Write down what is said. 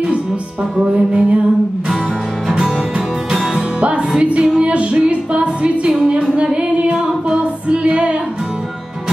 Успокой меня. Посвяти мне жизнь, посвяти мне мгновение после.